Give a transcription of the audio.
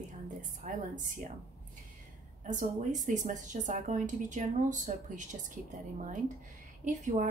Behind their silence here. As always, these messages are going to be general, so please just keep that in mind. If you are